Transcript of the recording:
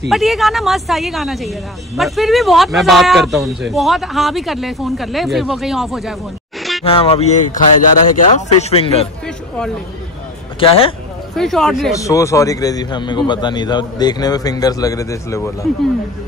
But ये गाना मस्त था, ये गाना चाहिए था। बट फिर भी बहुत मजा मैं बात आया। करता हूँ उनसे। बहुत, हाँ भी कर ले, फोन कर ले, फिर वो कहीं ऑफ हो जाए फोन। हाँ, अब ये खाया जा रहा है क्या? Fish finger. Fish और क्या है? फिश और। So sorry crazy fam, मेरे को पता नहीं था, देखने में फिंगर्स लग रहे थे इसलिए बोला।